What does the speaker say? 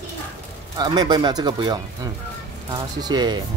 啊，没有没有没有，这个不用，嗯，好，谢谢。